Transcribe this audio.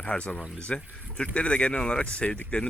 Her zaman bize. Türkleri de genel olarak sevdiklerini.